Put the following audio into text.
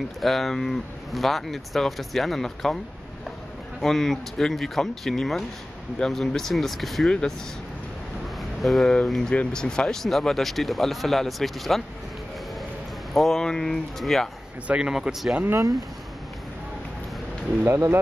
Und warten jetzt darauf, dass die anderen noch kommen. Und irgendwie kommt hier niemand. Und wir haben so ein bisschen das Gefühl, dass wir ein bisschen falsch sind, aber da steht auf alle Fälle alles richtig dran. Und ja, jetzt zeige ich nochmal kurz die anderen. Lalala.